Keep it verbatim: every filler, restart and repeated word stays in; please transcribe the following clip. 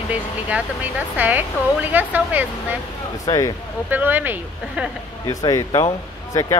Em vez de ligar também dá certo, ou ligação mesmo, né? Isso aí. Ou pelo e-mail. Isso aí. Então, você quer